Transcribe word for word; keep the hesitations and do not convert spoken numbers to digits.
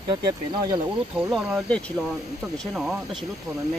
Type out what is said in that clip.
Cho tiền bị nó giờ là lúc thầu lo nó để chỉ lo cho cái xe nó, ta chỉ lúc thầu là mẹ.